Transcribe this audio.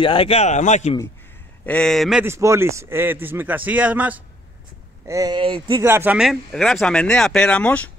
Αεκάρα, μάχημη. Με της πόλης της Μικρασίας μας. Τι γράψαμε; Γράψαμε Νέα Πέραμος.